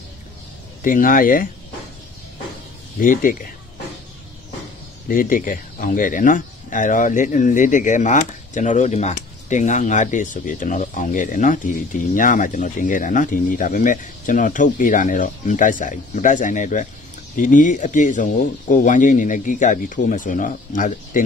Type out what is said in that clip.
တင်5ရဲ့4တစ်က4တစ်ကအောင်ခဲ့တယ်နော်။အဲတော့4တစ်ကမှာကျွန်တော်တို့ဒီမှာတင်5 5 1ဆိုပြီးကျွန်တော်တို့အောင်ခဲ့တယ်နော်။ဒီညမှာကျွန်တော်တင်ခဲ့တာနော်ဒီနည်း။ဒါပေမဲ့ကျွန်တော်ထုတ်ပေးတာနဲ့တော့မတိုက်ဆိုင်မတိုက်ဆိုင်တဲ့အတွက်ဒီနည်းအပြည့်အစုံကိုကိုဝမ်းချင်းအနေနဲ့ကိကပြီးထိုးမယ်ဆိုရင်တော့5တင်